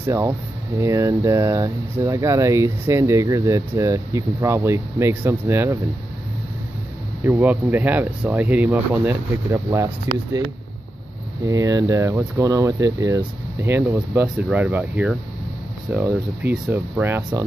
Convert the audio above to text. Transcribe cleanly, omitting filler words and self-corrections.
Myself, and he said, I got a Sandigger that you can probably make something out of, and you're welcome to have it. So I hit him up on that and picked it up last Tuesday. And what's going on with it is the handle was busted right about here. So there's a piece of brass on